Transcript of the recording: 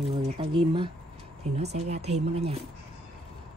Người ta ghim á thì nó sẽ ra thêm á cả nhà.